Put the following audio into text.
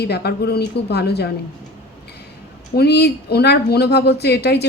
ব্যাপারগুলো উনি খুব ভালো জানেন। ওনার মনোভাব হচ্ছে এটাই যে।